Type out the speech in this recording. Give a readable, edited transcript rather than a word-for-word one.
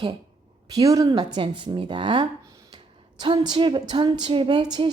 비율은 맞지 않습니다. 1770.